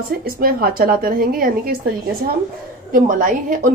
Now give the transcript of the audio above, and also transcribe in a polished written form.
से इसमें हाथ चलाते रहेंगे, यानी कि इस तरीके से हम जो मलाई है उन।